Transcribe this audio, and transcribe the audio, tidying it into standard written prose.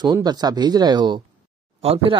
सोनबरसा भेज रहे हो। और फिर।